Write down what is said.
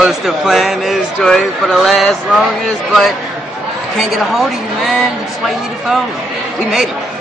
To plan this joint for the last longest, but I can't get a hold of you, man. That's why you need a phone. We made it.